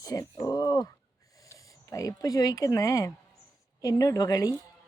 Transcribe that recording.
ഓ, pipe ചോദിക്കുന്നേ എന്നോടോ കളി.